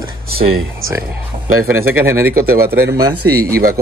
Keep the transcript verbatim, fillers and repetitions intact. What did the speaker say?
Sí. Sí. La diferencia es que el genérico te va a traer más y, y va a